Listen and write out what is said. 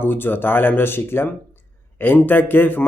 বুঝো। তাহলে আমরা শিখলাম ইনতা কেফ।